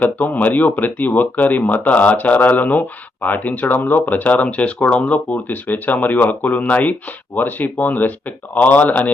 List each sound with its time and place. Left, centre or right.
0.0 s speech: left